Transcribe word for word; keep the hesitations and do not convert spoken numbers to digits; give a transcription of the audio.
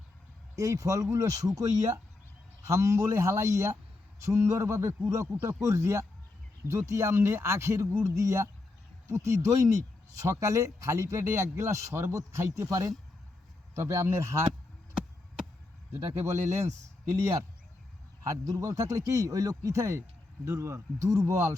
এই ফলগুলো শুকইয়া হাম্বলে হালাইয়া সুন্দরভাবে কুড়া কুটা করিয়া যদি আপনি আখের গুড় দিয়া প্রতি দৈনিক সকালে খালি পেটে এক গ্লাস শরবত খাইতে পারেন, তবে আপনার হাত, যেটাকে বলে লেন্স ক্লিয়ার। হাত দুর্বল থাকলে কি ওই লোক কি থাকে? দুর্বল। দুর্বল।